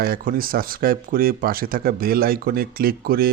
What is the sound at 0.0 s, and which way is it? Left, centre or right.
Speech, right.